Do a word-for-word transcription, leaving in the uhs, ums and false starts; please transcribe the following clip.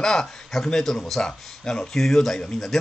ら、ひゃくメートルもさ、あのきゅうびょう台はみんな出